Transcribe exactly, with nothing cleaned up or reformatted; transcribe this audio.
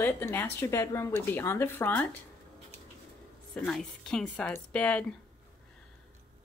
The master bedroom would be on the front. It's a nice king-size bed.